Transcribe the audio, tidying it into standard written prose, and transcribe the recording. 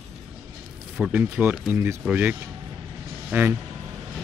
14th floor in this project. And